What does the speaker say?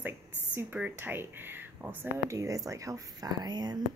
Like super tight. Also, do you guys like how fat I am?